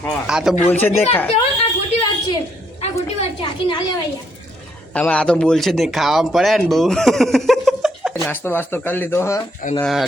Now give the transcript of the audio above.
આ તો બોલશે જ નહીં. આ ખોટી વાત છે, આ ખોટી વાત છે, આખી ના લેવાય યાર. આમાં આ તો બોલશે જ નહીં, ખાવામાં પડે ને બહુ. નાસ્તો વાસ્તો કરી લીધો હ અને.